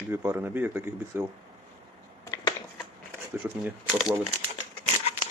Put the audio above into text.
Дві пари набійок таких Бісел. Це щось мені послали.